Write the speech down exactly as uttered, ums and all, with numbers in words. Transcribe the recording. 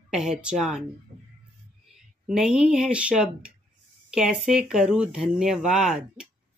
पहचान। नहीं है शब्द कैसे करूं धन्यवाद।